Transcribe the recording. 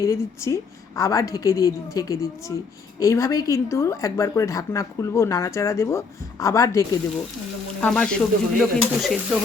নেড়ে দিচ্ছি, আবার ঢেকে দিচ্ছি। এইভাবেই কিন্তু একবার করে ঢাকনা খুলবো, নাড়াচাড়া দেবো, আবার ঢেকে দেবো। আমার সবজিগুলো কিন্তু সেদ্ধ।